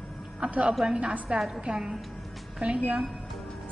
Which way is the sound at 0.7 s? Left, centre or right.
Centre.